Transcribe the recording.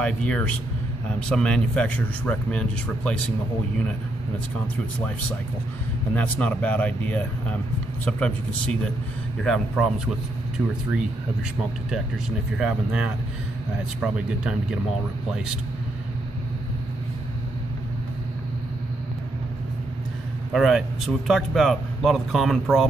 5 years, some manufacturers recommend just replacing the whole unit when it's gone through its life cycle, and that's not a bad idea. Sometimes you can see that you're having problems with 2 or 3 of your smoke detectors, and if you're having that, it's probably a good time to get them all replaced. All right, so we've talked about a lot of the common problems.